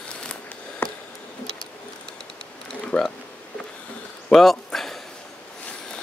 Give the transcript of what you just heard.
Crap. Well,